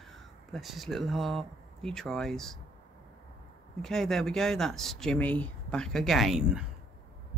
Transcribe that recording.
Bless his little heart. He tries. Okay, there we go. That's Jimmy back again.